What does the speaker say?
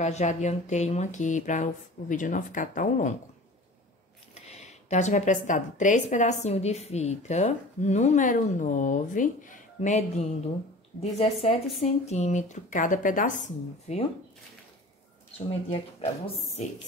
Eu já adiantei um aqui pra o vídeo não ficar tão longo. Então, a gente vai precisar de 3 pedacinhos de fita, número 9, medindo 17 centímetros cada pedacinho, viu? Deixa eu medir aqui pra vocês.